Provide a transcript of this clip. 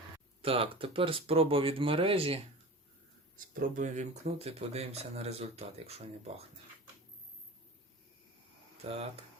Так, тепер спроба від мережі. Спробуємо вімкнути, подивимося на результат, якщо не бахне. Так.